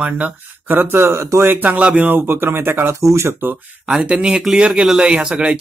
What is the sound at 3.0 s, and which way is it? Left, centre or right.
Speech, right.